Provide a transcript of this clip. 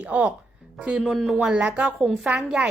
ออกคือนวลๆและก็โครงสร้างใหญ่